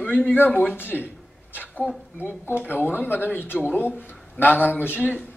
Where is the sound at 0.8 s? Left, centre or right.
Left.